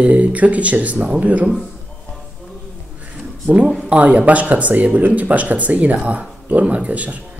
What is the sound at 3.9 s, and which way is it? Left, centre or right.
Speech, right.